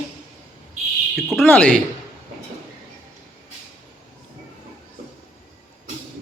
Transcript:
हे कुठून आलं हे?